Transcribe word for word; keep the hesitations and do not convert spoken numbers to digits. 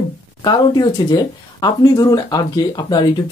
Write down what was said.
কারণটি হচ্ছে যে আপনি ধরুন আজকে আপনার ইউটিউব